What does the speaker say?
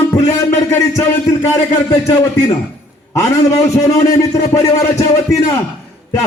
फुले आंबेडकरी चळवळीतील कार्यकर्त्याच्या वतीनं, आनंदभाऊ सोनवणे मित्र परिवाराच्या वतीनं त्या.